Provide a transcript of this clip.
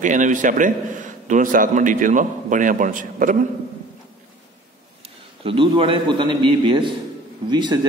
એના વિશે આપણે ધોરણ 7માં ડિટેલમાં ભણ્યા પણ છે, બરાબર? તો દૂધવાળાએ પોતાની બે ભેંસ 20,000.